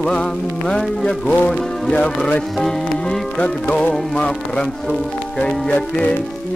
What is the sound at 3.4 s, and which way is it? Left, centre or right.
Music, left.